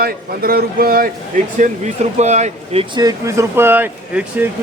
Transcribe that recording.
15 रुपये, 120 रुपये, 121 रुपये, 121.